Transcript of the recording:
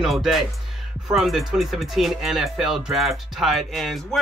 Day from the 2017 NFL Draft tight ends. Where